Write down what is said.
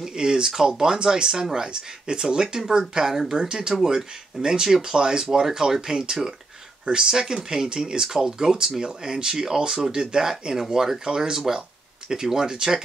Is called Bonsai Sunrise. It's a Lichtenberg pattern burnt into wood, and then she applies watercolor paint to it. Her second painting is called Goat's Meal, and she also did that in a watercolor as well. If you want to check